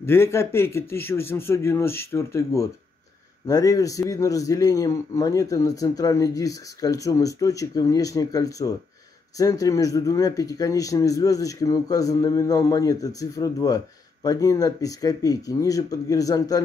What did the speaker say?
2 копейки, 1894 год. На реверсе видно разделение монеты на центральный диск с кольцом из точек и внешнее кольцо. В центре между двумя пятиконечными звездочками указан номинал монеты, цифра 2. Под ней надпись «Копейки». Ниже под горизонтальным